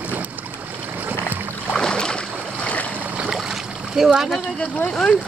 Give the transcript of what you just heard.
Di wala. Gagmay oy.